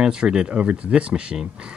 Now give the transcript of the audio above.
Transferred it over to this machine.